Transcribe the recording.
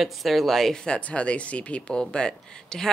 It's their life. That's how they see people. But to have